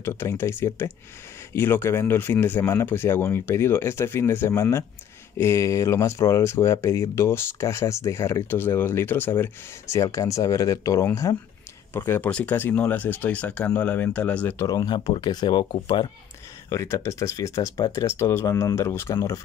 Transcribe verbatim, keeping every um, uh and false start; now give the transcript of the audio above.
treinta y siete. Y lo que vendo el fin de semana, pues ya hago mi pedido. Este fin de semana eh, lo más probable es que voy a pedir dos cajas de jarritos de dos litros, a ver si alcanza a ver de toronja, porque de por sí casi no las estoy sacando a la venta las de toronja, porque se va a ocupar. Ahorita para estas fiestas patrias todos van a andar buscando refrescos.